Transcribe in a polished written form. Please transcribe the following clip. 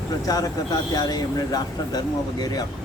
પ્રચારક હતા ત્યારે એમણે રાષ્ટ્રધર્મ વગેરે.